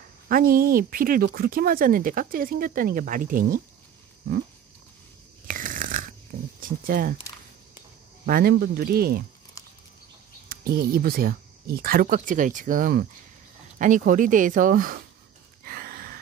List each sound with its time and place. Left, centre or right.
0.3 s speech: right
5.5 s a sound: right
6.6 s speech: right
8.3 s speech: right
10.5 s speech: right
15.6 s sigh: right